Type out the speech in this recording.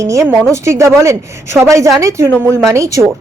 নিয়ে মনোজ টিগ্গা বলেন, সবাই জানে তৃণমূল মানেই চোর।